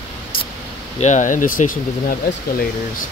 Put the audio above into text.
Yeah, and this station doesn't have escalators.